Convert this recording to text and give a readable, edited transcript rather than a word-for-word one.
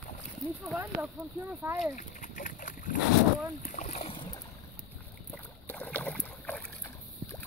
Niet voor hun, dat van Pure Fire. Gewoon.